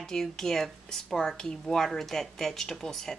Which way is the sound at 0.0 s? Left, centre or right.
Centre.